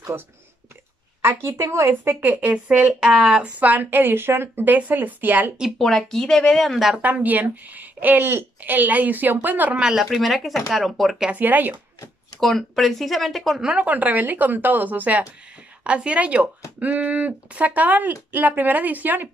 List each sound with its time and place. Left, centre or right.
1.2 s a woman's voice: right
2.2 s speech: right
3.2 s speech: centre
3.5 s speech: right
4.6 s speech: right
5.8 s speech: centre
7.2 s speech: right
8.5 s speech: right
9.8 s speech: centre
10.0 s speech: centre
11.3 s speech: right
12.4 s speech: centre
13.6 s speech: centre
13.8 s speech: right